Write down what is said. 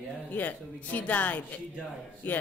Yeah, she died. She died. So